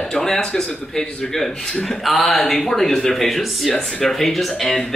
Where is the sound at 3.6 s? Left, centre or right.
Centre.